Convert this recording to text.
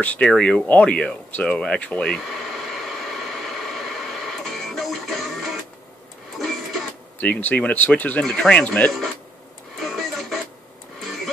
Stereo audio. So actually, so you can see when it switches into transmit.